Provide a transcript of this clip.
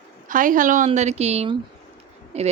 Hi hello అందరికీ. ఇది.